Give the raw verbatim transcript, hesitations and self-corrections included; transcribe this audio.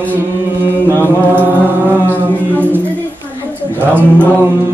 Namami. Dhammam.